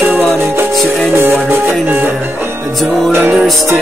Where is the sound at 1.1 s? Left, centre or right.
Right.